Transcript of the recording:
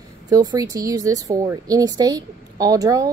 Feel free to use this for any state, all draws.